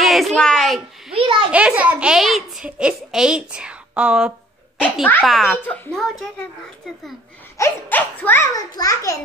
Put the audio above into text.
It's like, it's 8. It's 8 55. No, just lots of them. It's 12 o'clock at